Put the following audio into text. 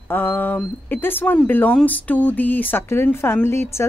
This one belongs to the succulent family itself.